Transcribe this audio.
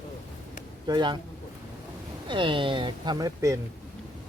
เจอยัง เอ๊ะทำไม่เป็น